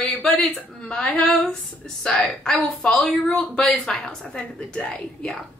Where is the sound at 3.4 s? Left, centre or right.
Centre.